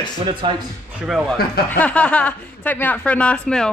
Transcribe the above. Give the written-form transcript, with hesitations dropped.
Winner takes Cherelle home. Take me out for a nice meal.